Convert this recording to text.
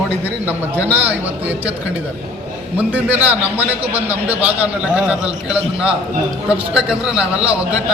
ನೋಡಿದ್ದೀರಿ, ನಮ್ಮ ಜನ ಇವತ್ತು ಎಚ್ಚೆತ್ಕೊಂಡಿದ್ದಾರೆ. ಮುಂದಿನ ದಿನ ನಮ್ಮನೆಗೂ ಬಂದು ನಮ್ಮದೇ ಭಾಗ ಅನ್ನೋ ಲೆಕ್ಕಾಚಾರದಲ್ಲಿ ಕೇಳೋದನ್ನ ತಪ್ಪಿಸ್ಬೇಕಂದ್ರೆ ನಾವೆಲ್ಲ ಒಗ್ಗಟ್ಟಾಗಿ.